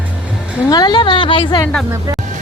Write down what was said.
നിങ്ങളല്ലേ പൈസ ഉണ്ടെന്ന്.